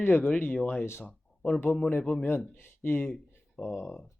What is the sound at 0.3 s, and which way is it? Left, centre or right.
Speech, left.